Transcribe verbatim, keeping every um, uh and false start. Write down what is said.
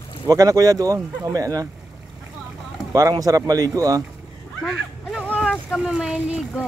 Huwag ka na kuya doon. Mamaya na. Parang masarap maligo ah. Ma'am, anong oras kami maliligo?